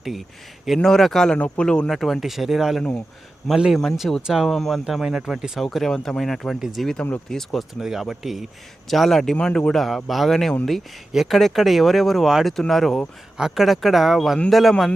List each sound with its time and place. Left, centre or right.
0.8 s speech: centre
1.9 s speech: centre
4.9 s speech: centre
7.8 s speech: centre
9.7 s speech: centre
13.3 s speech: centre